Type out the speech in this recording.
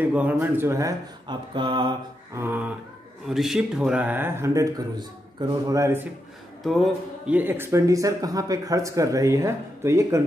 Government जो है आपका रिसिप्ट हो रहा है 100 करोड़ हो रहा है रिसिप्ट, तो ये एक्सपेंडिचर कहाँ पे खर्च कर रही है, तो ये।